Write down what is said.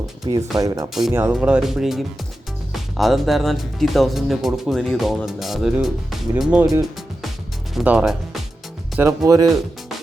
PS5-ന്. അപ്പോൾ ഇനി അതും കൂടെ വരുമ്പോഴേക്കും അതെന്തായിരുന്നാലും 50,000-ന് കൊടുക്കുമെന്ന് എനിക്ക് തോന്നുന്നില്ല. അതൊരു മിനിമം ഒരു എന്താ പറയുക, ചിലപ്പോൾ ഒരു